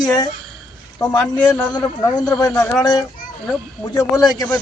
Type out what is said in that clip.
है। तो माननीय नरेंद्र भाई नगराड़े ने मुझे बोले कि भाई।